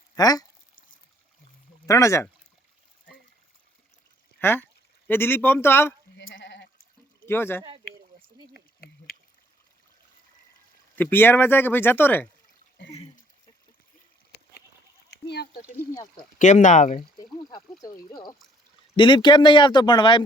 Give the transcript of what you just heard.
હે, 3000. હે, એ દિલીપ ઓમ તો આવ. કયો જાય તે? પિયરમાં જાય કે ભાઈ જતો રે? કેમ ના આવે? દિલીપ કેમ નહીં આવતો ભણવા એમ?